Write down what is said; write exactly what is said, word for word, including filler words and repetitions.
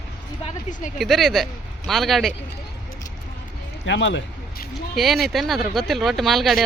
ಇದ್ರ ಇದೆ ಮಾಲ್ಗಾಡಿ. ಯಾಮಾಲ? ಏನೈತೆ ಅದ್ರ ಗೊತ್ತಿಲ್ಲ, ಒಟ್ಟು ಮಾಲ್ಗಾಡಿ.